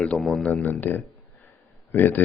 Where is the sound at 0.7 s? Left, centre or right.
Left.